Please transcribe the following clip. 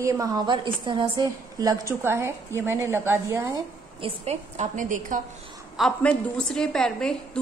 ये महावर इस तरह से लग चुका है, ये मैंने लगा दिया है इस पे, आपने देखा। अब मैं दूसरे पैर में